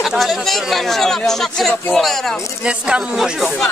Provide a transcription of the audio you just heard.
A Dneska můžu.